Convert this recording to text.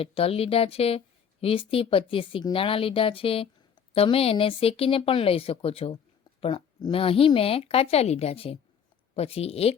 તલ લીધા છે, 20થી 25 સિંગદાણા લીધા છે. તમે એને શેકીને પણ લઈ શકો છો, પણ અહીં મેં કાચા લીધા છે. પછી એક